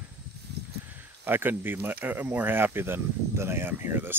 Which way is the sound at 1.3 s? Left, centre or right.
Right.